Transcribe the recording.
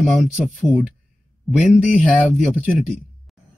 Amounts of food when they have the opportunity.